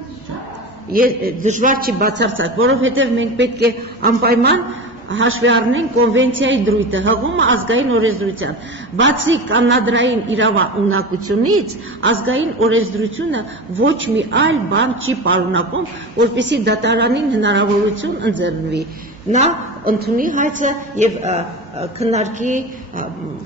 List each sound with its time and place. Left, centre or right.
0.9 s a man's voice: right
19.3 s a woman's voice: right